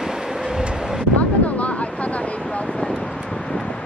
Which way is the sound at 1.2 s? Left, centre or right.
Left.